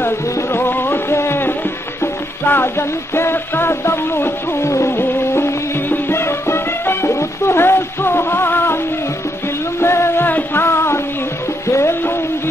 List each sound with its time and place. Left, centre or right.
0.0 s music: left
9.8 s music: left